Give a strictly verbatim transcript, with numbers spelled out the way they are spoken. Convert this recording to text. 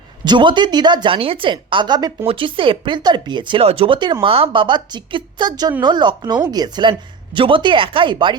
যুবতীর দিদা জানিয়েছেন, আগামী পঁচিশে এপ্রিল তার বিয়ে ছিল। যুবতীর মা বাবা চিকিৎসার জন্য লখনৌ গিয়েছিলেন। যুবতী একাই বাড়ি।